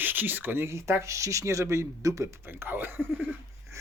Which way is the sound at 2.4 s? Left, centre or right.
Right.